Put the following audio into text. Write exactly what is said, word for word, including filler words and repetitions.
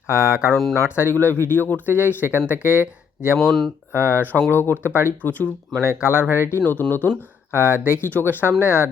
কারণ নার্সারিগুলোয় ভিডিও করতে যাই, সেখান থেকে যেমন সংগ্রহ করতে পারি প্রচুর মানে কালার ভ্যারাইটি নতুন নতুন দেখি চোখের সামনে আর।